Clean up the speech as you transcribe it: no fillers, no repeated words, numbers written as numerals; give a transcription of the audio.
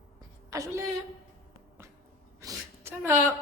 আসলে যারা